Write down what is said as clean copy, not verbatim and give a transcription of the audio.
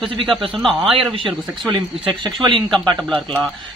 ஸ்பெசிஃபிக்கா பேசணும்னா 1000 விஷயம் இருக்கும். செக்ஷுவலி இன்கம்பேட்டபிளா இருக்கலாம்.